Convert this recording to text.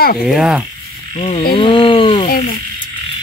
Kìa. Em.